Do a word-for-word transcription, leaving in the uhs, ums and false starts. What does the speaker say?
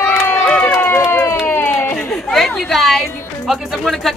Thank you guys. Okay, so I'm gonna cut.